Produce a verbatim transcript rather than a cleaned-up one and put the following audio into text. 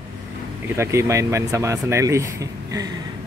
Kita lagi main-main sama Snelly.